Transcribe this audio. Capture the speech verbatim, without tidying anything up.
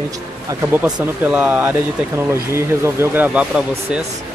A gente acabou passando pela área de tecnologia e resolveu gravar para vocês.